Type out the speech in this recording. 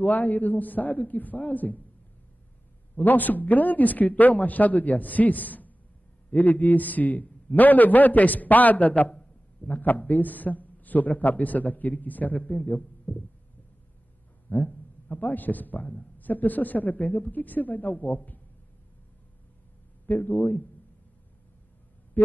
Perdoar, eles não sabem o que fazem. O nosso grande escritor Machado de Assis, ele disse: não levante a espada na cabeça, sobre a cabeça daquele que se arrependeu. Né? Abaixe a espada. Se a pessoa se arrependeu, por que que você vai dar o golpe? Perdoe.